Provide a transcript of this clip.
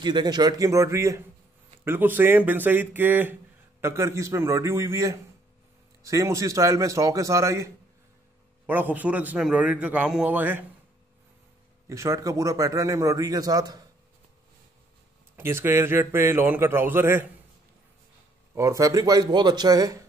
ये देखें शर्ट की एम्ब्रॉयडरी है, बिल्कुल सेम बिन सईद के टक्कर की इस पर एम्ब्रॉयडरी हुई हुई है, सेम उसी स्टाइल में स्टॉक है सारा। ये बड़ा खूबसूरत इसमें एम्ब्रॉयडरी का काम हुआ हुआ है। ये शर्ट का पूरा पैटर्न है एम्ब्रॉयडरी के साथ। ये इसका एयर जेट पे लॉन का ट्राउज़र है और फैब्रिक वाइज बहुत अच्छा है।